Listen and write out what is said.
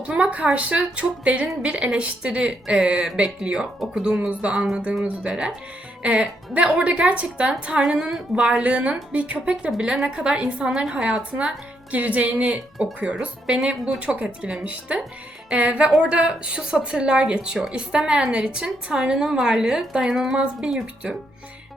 Topluma karşı çok derin bir eleştiri bekliyor okuduğumuzda anladığımız üzere. Ve orada gerçekten Tanrı'nın varlığının bir köpekle bile ne kadar insanların hayatına gireceğini okuyoruz. Beni bu çok etkilemişti. Ve orada şu satırlar geçiyor. İstemeyenler için Tanrı'nın varlığı dayanılmaz bir yüktü.